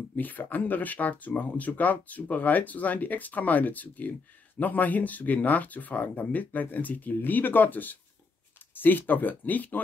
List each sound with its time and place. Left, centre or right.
0.1 s speech: left